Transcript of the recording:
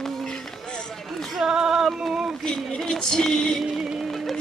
Nzamubwira iki?